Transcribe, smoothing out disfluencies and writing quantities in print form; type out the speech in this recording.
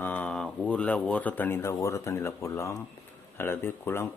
ஊரில் ஓடுற தண்ணி இருந்தால் ஓடுற தண்ணியில் போடலாம், அல்லது குளம்.